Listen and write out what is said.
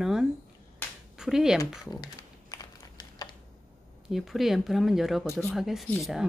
프리앰프, 이 프리앰프를 한번 열어보도록 하겠습니다.